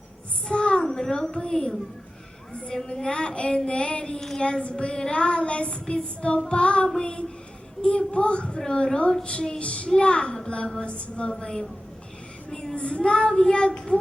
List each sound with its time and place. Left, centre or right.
0.5 s a sound: left
1.3 s a woman's voice: left
3.0 s child singing: left
4.4 s a woman's voice: left
4.6 s child singing: left
12.7 s child singing: left